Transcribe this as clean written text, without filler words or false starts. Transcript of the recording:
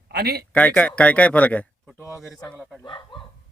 आणि काय काय काय काय फरक आहे? फोटो वगैरे चांगला काढला.